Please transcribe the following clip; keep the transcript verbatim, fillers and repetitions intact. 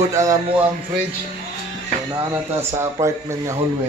Ang amo ang fridge. So naa na ta sa apartment nga hallway.